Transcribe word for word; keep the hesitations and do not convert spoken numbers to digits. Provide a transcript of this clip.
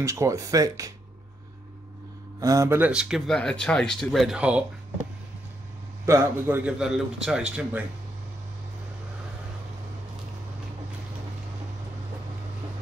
Quite thick. Uh, but let's give that a taste. It's red hot. But we've got to give that a little taste, haven't we?